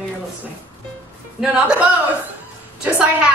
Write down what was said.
You're listening. No, not both. Just I have.